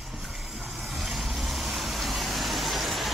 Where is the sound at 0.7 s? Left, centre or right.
Centre.